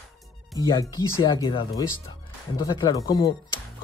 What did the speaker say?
Y aquí se ha quedado esta. Entonces, claro, ¿cómo?